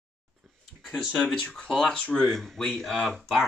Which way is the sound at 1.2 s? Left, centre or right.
Centre.